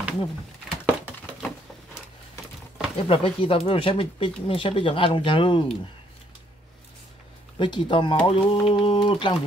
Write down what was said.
Ib pliag peb ci tau peb saib peb cov nqaij zoo cas. Peb ci tau mas yuav dlaaj ntxuv.